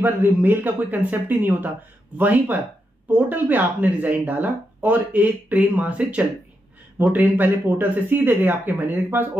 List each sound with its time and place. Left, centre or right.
0.0 s speech: right